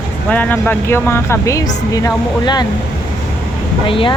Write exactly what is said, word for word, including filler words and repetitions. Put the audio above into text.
Wala nang bagyo, mga kababes, hindi na umuulan. Ayan.